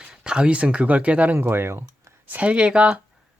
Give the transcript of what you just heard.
다윗은 그걸 깨달은 거예요. 세계가